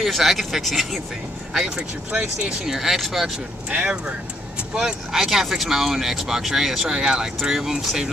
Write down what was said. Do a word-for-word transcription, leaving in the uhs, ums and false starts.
Seriously, I can fix anything. I can fix your PlayStation, your Xbox, whatever. But I can't fix my own Xbox, right? That's why I got like three of them saved.